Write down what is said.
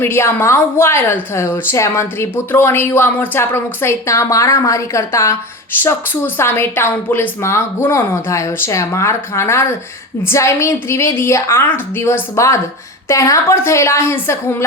મીડિયામાં વાયરલ થયો છે. મંત્રી પુત્રો અને યુવા મોરચા પ્રમુખ સહિતના મારામારી કરતા શખ્સો સામે ટાઉન પોલીસમાં ગુનો નોંધાયો છે. માર ખાનાર જયમીન ત્રિવેદીએ 8 દિવસ બાદ તેના પર થયેલા હિંસક હુમલા.